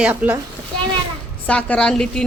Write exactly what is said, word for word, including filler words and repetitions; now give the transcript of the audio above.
आपला साखर आणली तीन.